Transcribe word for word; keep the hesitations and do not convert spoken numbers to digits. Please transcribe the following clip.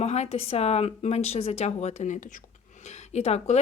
Намагайтеся менше затягувати ниточку. І так, коли